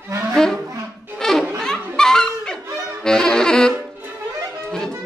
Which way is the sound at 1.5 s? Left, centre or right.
Centre.